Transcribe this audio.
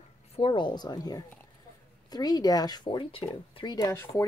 Four rolls on here. 3-42, 3-40.